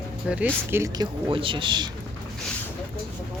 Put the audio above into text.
Бери скільки хочеш.